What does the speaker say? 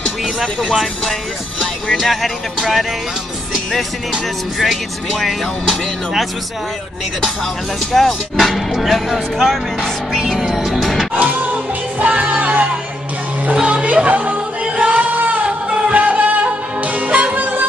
We left the wine place. We're now heading to Fridays, listening to some Drake and some Wayne. That's what's up. And let's go. There goes Carmen speeding. We'll be holding on forever. And we'll